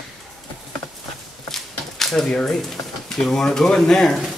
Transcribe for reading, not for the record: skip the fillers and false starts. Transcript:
That'll be alright. You don't want to go in there.